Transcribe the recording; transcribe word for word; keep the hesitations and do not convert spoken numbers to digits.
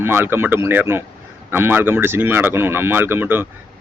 நம்ம ஆட்கள் மட்டும் முன்னேறணும், நம்ம ஆட்கள் மட்டும் சினிமா நடக்கணும், நம்ம ஆட்கள் மட்டும்.